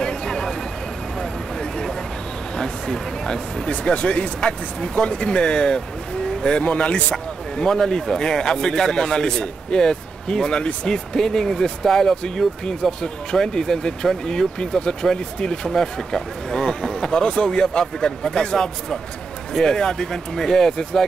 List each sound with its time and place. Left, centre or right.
0.0 s vehicle: centre
2.5 s speech: centre
3.8 s speech: left
4.4 s speech: centre
7.6 s speech: centre
17.1 s speech: left